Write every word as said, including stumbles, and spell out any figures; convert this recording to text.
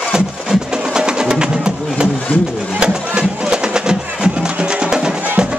The two-point conversion is good.